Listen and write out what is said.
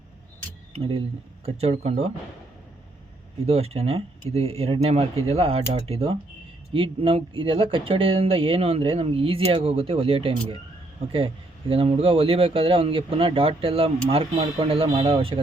ನೋಡಿ, ಇಲ್ಲಿ ಕಚ್ಚಿ ಹೊಡ್ಕೊಂಡು ಇದು ಅಷ್ಟೇ. ಇದು ಎರಡನೇ ಮಾರ್ಕ್ ಇದೆಯಲ್ಲ, ಆ ಡಾಟ್ ಇದು. ಈ ನಾವು ಇದೆಲ್ಲ ಕಚ್ಚೊಡೆಯೋದ್ರಿಂದ ಏನು ಅಂದರೆ ನಮ್ಗೆ ಈಸಿಯಾಗಿ ಹೋಗುತ್ತೆ ಹೊಲಿಯೋ ಟೈಮ್ಗೆ. ಓಕೆ, ಈಗ ನಮ್ಮ ಹುಡುಗ ಹೊಲಿಬೇಕಾದ್ರೆ ಅವನಿಗೆ ಪುನಃ ಡಾಟ್ ಎಲ್ಲ ಮಾರ್ಕ್ ಮಾಡ್ಕೊಂಡೆಲ್ಲ ಮಾಡೋ ಅವಶ್ಯಕತೆ.